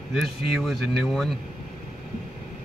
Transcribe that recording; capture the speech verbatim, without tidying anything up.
This view is a new one.